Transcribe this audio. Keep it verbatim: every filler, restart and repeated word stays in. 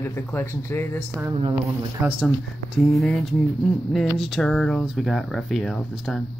The collection today, this time another one of the custom Teenage Mutant Ninja Turtles. We got Raphael this time.